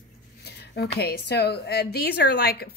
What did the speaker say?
Okay, so these are like